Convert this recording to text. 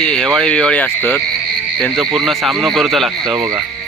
हेवाळी बिवाळी असतात, त्यांचं पूर्ण सामनो करूचा लागतं बघा.